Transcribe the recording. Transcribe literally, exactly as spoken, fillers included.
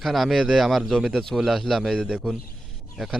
এখানে আমি এই যে আমার জমিতে চলে আসলাম, এই যে দেখুন এখানে।